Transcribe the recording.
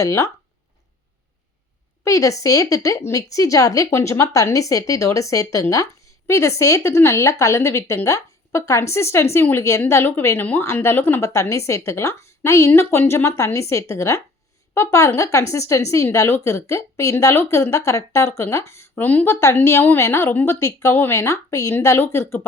எல்லாம். இப்போ இதை சேர்த்துட்டு மிக்சி ஜார்லேயே கொஞ்சமாக தண்ணி சேர்த்து இதோடு சேர்த்துங்க. இப்போ இதை சேர்த்துட்டு நல்லா கலந்து விட்டுங்க. இப்போ கன்சிஸ்டன்சி உங்களுக்கு எந்த அளவுக்கு வேணுமோ அந்த அளவுக்கு நம்ம தண்ணி சேர்த்துக்கலாம். நான் இன்னும் கொஞ்சமாக தண்ணி சேர்த்துக்கிறேன். இப்போ பாருங்கள், கன்சிஸ்டன்சி இந்த அளவுக்கு இருக்குது. இப்போ இந்த அளவுக்கு இருந்தால் கரெக்டாக இருக்குங்க. ரொம்ப தண்ணியாகவும் வேணாம், ரொம்ப திக்காகவும் வேணாம். இப்போ இந்த அளவுக்கு இருக்குது.